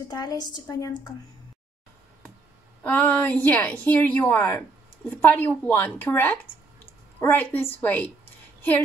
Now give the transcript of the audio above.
Vitaly Stepanenko. Yeah, here you are. The party of one, correct? Right this way. Here.